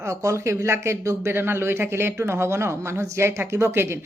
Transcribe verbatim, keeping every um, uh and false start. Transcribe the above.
অকল সেইবিলাকে দুখ বেদনা লৈ থাকিলেতো নহ'ব ন, মানুহ জীয়াই থাকিব কেইদিন?